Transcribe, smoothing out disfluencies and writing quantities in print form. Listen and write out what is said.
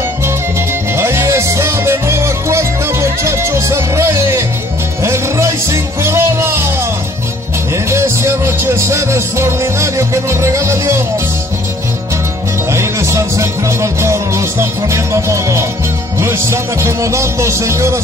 Ahí está de nueva cuenta, muchachos, el rey sin corona. En ese anochecer extraordinario que nos regala Dios. Ahí le están centrando al toro, lo están poniendo a modo, lo están acomodando, señoras.